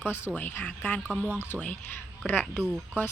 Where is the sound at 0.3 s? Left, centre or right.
Left.